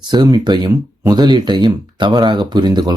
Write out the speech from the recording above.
சேமிப்பையும் முதலீட்டையும் தவறாக புரிந்து.